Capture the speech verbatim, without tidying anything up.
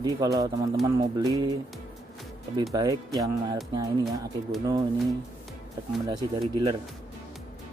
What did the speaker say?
Jadi kalau teman-teman mau beli lebih baik yang mereknya ini ya, Akebono, ini rekomendasi dari dealer.